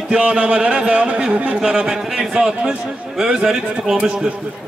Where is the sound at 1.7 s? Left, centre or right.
Centre.